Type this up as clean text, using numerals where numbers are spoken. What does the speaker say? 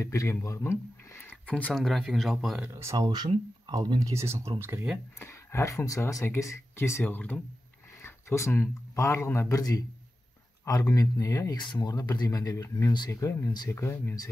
Берген болатынмын. Функцияның графигін жалпы салу үшін алдымен кестесін құруымыз керек, иә. Әр функцияға сәйкес кесте құрдым. Сосын барлығына бірдей аргументіне, иә, x-тің орнына бірдей мәндер бердім. Минус 2, минус 2, минус.